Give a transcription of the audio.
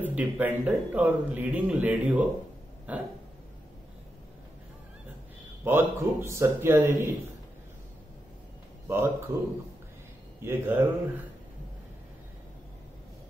Dependent और leading lady हो, है? बहुत खूब सत्या देवी, बहुत खूब। ये घर।